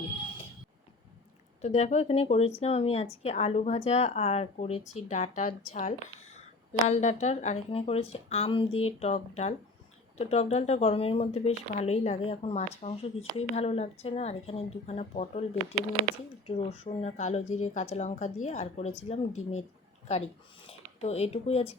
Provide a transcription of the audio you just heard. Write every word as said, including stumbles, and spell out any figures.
তো দেখো, এখানে করেছিলাম আমি আজকে আলু ভাজা আর করেছি ডাঁটার ঝাল, লাল ডাঁটার, আর এখানে করেছি আম দিয়ে টক ডাল। তো টক ডালটা গরমের মধ্যে বেশ ভালোই লাগে, এখন মাছ মাংস কিছুই ভালো লাগছে না। আর এখানে দুখানা পটল বেটে নিয়েছি, একটু রসুন আর কালো জিরে কাঁচা লঙ্কা দিয়ে, আর করেছিলাম ডিমের কারি। তো এটুকুই আজকে।